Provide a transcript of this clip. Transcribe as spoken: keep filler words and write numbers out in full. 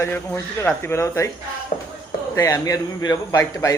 যেরকম হয়েছিল রাত্রিবেলাও তাই। তাই আমি আর রুমি বেরোবো, বাইকটা বাইরে।